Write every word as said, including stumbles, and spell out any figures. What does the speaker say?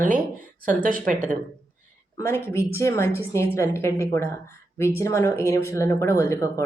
సంతోషపెట్టదు. మనకి విద్య మంచి స్నేహితుడు అన్నిటికంటే కూడా. విద్యను మనం ఏ నిమిషంలోనూ కూడా వదులుకోకూడదు.